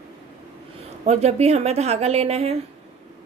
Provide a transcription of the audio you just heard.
और जब भी हमें धागा लेना है।